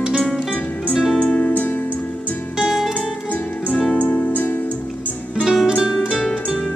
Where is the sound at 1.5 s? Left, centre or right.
Left.